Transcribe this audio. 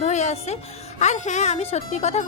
হয়ে আসে। আর হ্যাঁ, আমি সত্যি কথা।